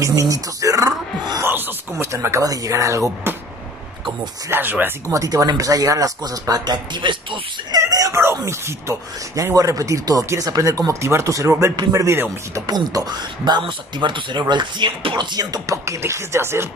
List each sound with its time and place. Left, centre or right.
0.0 s a sound: right
1.4 s a sound: right
2.4 s speech: right
4.5 s speech: right
5.1 s speech: right
7.7 s a sound: right
8.5 s speech: right
9.3 s speech: right
12.6 s speech: right
13.5 s speech: right
15.7 s speech: right